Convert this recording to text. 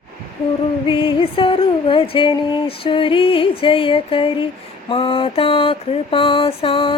Urvi സർവജനേശ്വരി ജയകരി Mata കൃപാസാ.